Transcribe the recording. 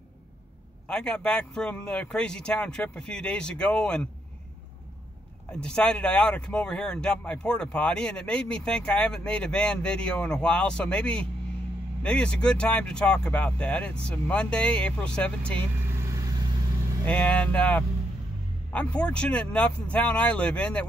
I got back from the Crazy Town trip a few days ago, and I decided I ought to come over here and dump my porta potty, and it made me think I haven't made a van video in a while, so maybe it's a good time to talk about that. It's Monday, April 17th, and I'm fortunate enough in the town I live in that